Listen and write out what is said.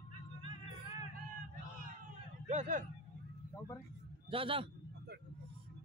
যা যা।